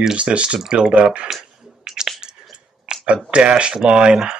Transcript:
Use this to build up a dashed line.